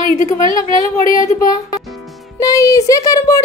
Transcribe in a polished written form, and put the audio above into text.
இதுக்கு மேல நம்மளால முடியாதுப்பா. நான் ஈஸியா கரும்பு.